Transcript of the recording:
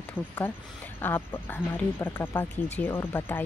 थूक कर आप हमारे ऊपर कृपा कीजिए और बताइए।